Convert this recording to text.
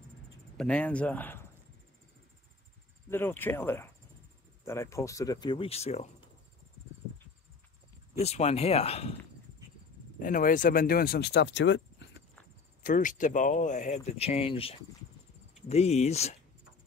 Bonanza little trailer that I posted a few weeks ago. This one here. Anyways, I've been doing some stuff to it. First of all, I had to change these.